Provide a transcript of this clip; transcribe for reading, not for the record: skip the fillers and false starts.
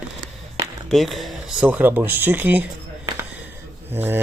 Pyk, są chrabąszczyki.